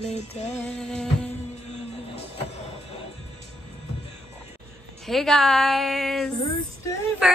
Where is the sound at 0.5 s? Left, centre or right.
Centre.